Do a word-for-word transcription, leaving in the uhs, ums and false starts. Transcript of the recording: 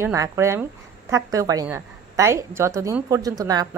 না করে আমি থাকতেও পারি না। তাই যতদিন পর্যন্ত না আপনার।